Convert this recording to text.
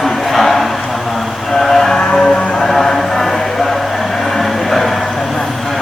Sukhāṃ balaṃ.